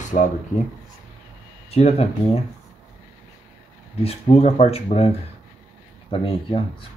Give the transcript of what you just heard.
Esse lado aqui. Tira a tampinha. Despluga a parte branca que tá bem aqui, ó.